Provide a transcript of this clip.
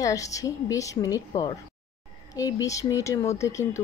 আসছি 20 মিনিট পর। এই 20 মিনিটের মধ্যে কিন্তু